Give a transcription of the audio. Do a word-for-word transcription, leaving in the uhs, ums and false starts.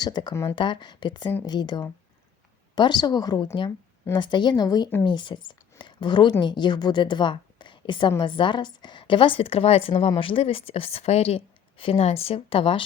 Коментар під цим відео. першого грудня настає новий місяць. В грудні їх буде два. І саме зараз для вас відкривається нова можливість в сфері фінансів та вашого.